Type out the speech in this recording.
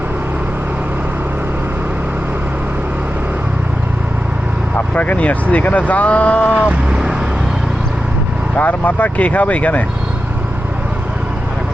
আপনাকে নিয়ে আসছি এখানে জাম, কার মাথা কে খাবে এখানে।